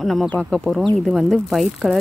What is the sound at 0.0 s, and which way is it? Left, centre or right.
A woman's voice, centre.